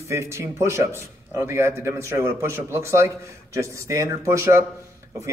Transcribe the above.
15 push-ups. I don't think I have to demonstrate what a push-up looks like. Just a standard push-up. If we